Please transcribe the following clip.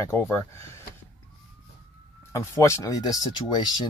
Over. Unfortunately, this situation